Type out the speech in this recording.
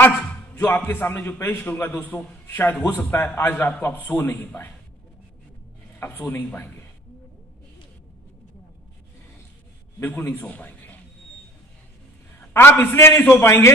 आज जो आपके सामने जो पेश करूंगा दोस्तों, शायद हो सकता है आज रात को आप सो नहीं पाए, आप सो नहीं पाएंगे, बिल्कुल नहीं सो पाएंगे। आप इसलिए नहीं सो पाएंगे।